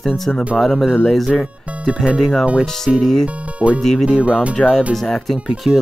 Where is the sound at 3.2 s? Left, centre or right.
Right.